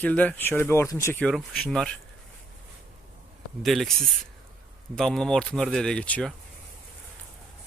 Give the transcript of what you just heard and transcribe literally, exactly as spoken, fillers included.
Şekilde şöyle bir hortum çekiyorum. Şunlar deliksiz damlama hortumları diye de geçiyor.